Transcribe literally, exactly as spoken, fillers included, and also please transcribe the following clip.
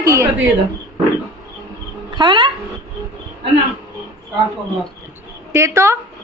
কি দিয়ে দাও। খাবে না? না। তেতো।